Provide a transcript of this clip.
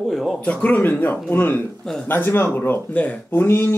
자, 그러면요. 오늘 네. 마지막으로 네. 본인이.